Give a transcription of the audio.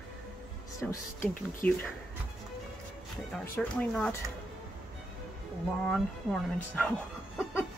So stinking cute. They are certainly not lawn ornaments though.